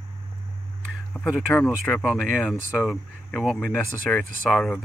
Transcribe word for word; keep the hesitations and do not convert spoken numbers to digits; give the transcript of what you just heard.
I put a terminal strip on the end so it won't be necessary to solder.